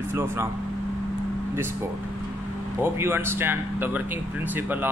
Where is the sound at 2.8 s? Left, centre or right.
Centre.